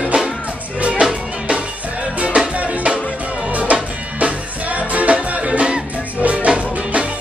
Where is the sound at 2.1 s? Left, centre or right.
Right.